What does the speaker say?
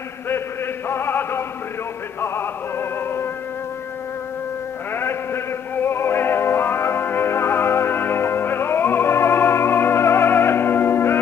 Presa da un profetato, e del buoi sanguinario feroce.